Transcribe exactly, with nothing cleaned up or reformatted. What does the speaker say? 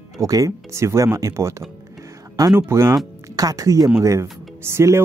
Ok? Se vrèman enpòtan. An nou pran katriyèm rèv. Se lè.